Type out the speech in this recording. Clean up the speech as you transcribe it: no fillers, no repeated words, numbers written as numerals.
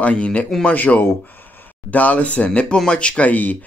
Ani neumažou, dále se nepomačkají.